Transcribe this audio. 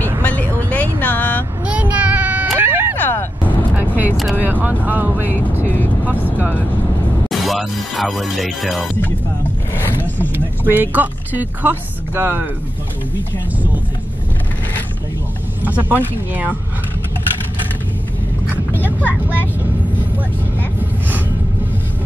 Meet my little Lena. Lena. Lena. Okay, so we're on our way to Costco. 1 hour later. We got to Costco. You've got your weekend sorted. Stay long. That's a bunching yeah. Look at what she left.